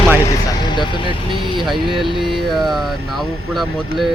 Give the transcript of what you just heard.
ಮಾಹಿತಿ sir. Definitely ಹೈವೇಯಲ್ಲಿ ನಾವು ಕೂಡ ಮೊದಲೇ.